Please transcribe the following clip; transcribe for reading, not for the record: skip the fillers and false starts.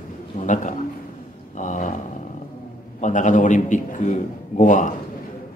その中、長野オリンピック後は。